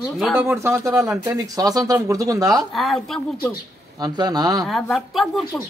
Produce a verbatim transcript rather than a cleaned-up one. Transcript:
నూట మూడు సంవత్సరాలు అంటే నీకు స్వాతంత్రం గుర్తుకుందా? గుర్తు. అంతేనా? మొత్తం గుర్తు.